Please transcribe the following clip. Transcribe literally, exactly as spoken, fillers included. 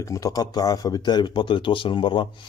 متقطعة، فبالتالي بتبطل توصل من برا.